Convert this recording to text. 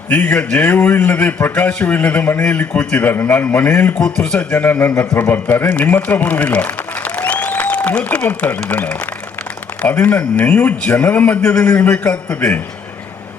ಈಗ ಜಯವೂ ಇಲ್ಲದೆ ಪ್ರಕಾಶವೂ ಇಲ್ಲದೆ ಮನೆಯಲ್ಲಿ ಕೂತಿದ್ದಾರೆ. ನಾನು ಮನೆಯಲ್ಲಿ ಕೂತರು ಸಹ ಜನ ನನ್ನ ಹತ್ರ ಬರ್ತಾರೆ, ನಿಮ್ಮ ಹತ್ರ ಬರುವುದಿಲ್ಲ. ಇವತ್ತು ಬರ್ತಾರೆ ಜನ. ಅದರಿಂದ ನೀವು ಜನರ ಮಧ್ಯದಲ್ಲಿ ಇರಬೇಕಾಗ್ತದೆ.